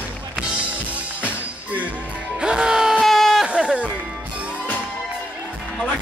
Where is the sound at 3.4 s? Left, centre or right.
Right.